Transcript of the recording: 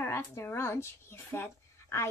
After lunch, he said, I